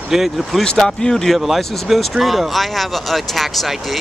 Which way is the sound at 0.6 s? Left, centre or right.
Centre.